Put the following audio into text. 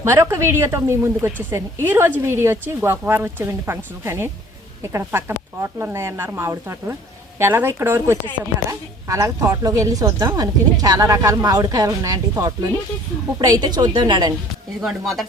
మరొక వీడియోతో మీ ముందుకు వచ్చేసాను. ఈ రోజు వీడియో వచ్చి గోకవరం వచ్చామండి ఫంక్షన్. కానీ ఇక్కడ పక్కన తోటలు ఉన్నాయన్నారు, మామిడి తోటలు. ఎలాగో ఇక్కడ వరకు వచ్చేసాం కదా, అలాగే తోటలోకి వెళ్ళి చూద్దాం అనుకుని చాలా రకాల మామిడికాయలు ఉన్నాయండి ఈ తోటలోని. ఇప్పుడైతే చూద్దాం నాడండి. ఇదిగోండి మొదటి.